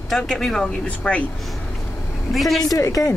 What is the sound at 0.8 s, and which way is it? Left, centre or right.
Speech, left.